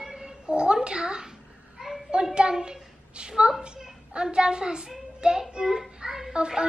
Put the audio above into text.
Runter und dann schwupps und dann verstecken auf.